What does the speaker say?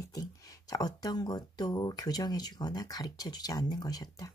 자, 어떤 것도 교정해주거나 가르쳐주지 않는 것이었다.